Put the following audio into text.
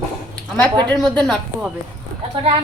আমার পেটের মধ্যে নটকো হবে।